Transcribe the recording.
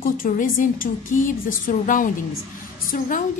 Ecotourism to keep the surroundings. Surrounding.